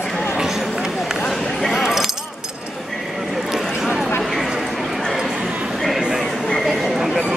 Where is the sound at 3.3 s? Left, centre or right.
Centre.